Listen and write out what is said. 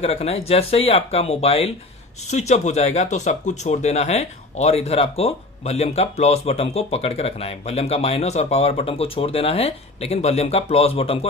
रखना है। जैसे ही आपका mobile switch off हो जाएगा तो सब कुछ छोड़ देना है और इधर आपको वॉल्यूम का प्लस बटन को पकड़ के रखना है। वॉल्यूम का माइनस और पावर बटन को छोड़ देना है, लेकिन वॉल्यूम का प्लस बटन को।